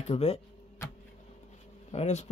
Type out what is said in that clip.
Of it. That is.